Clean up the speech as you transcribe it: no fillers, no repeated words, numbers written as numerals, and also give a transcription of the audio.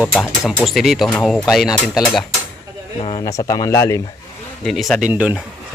Isang poste dito, nahuhukayin natin talaga na nasa tamang lalim. Din isa din dun.